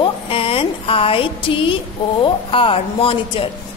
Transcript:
Monitor, monitor.